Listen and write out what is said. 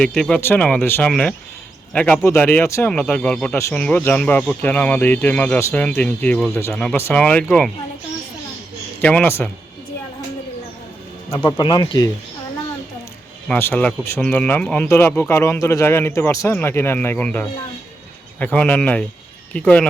দেখতেই পাচ্ছেন আমাদের সামনে এক আপু দাঁড়িয়ে আছে, আমরা তার গল্পটা শুনবো, জানবো আপু কেন আমাদের ইউটিউবের মাঝে আসলেন, তিনি কি বলতে চান। আপু আসসালামু আলাইকুম। ওয়ালাইকুম আসসালাম। কেমন আছেন? জি আলহামদুলিল্লাহ ভালো। আপু আপনার নাম কি? আমার নাম অন্তরা। মাশাআল্লাহ, খুব সুন্দর নাম অন্তর। আপু কারো অন্তরে জায়গা নিতে পারছেন নাকি নেন নাই? কোনটা? না। এখন নেন নাই। কি করেন?